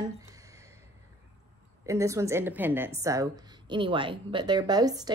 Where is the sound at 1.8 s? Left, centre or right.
Centre.